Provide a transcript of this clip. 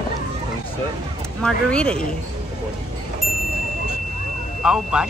Margarita-y. Oh, buddy.